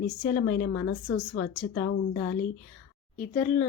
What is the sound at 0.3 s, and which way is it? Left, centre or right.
A woman's voice, left.